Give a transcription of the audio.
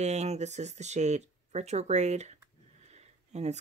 This is the shade Retrograde, and it's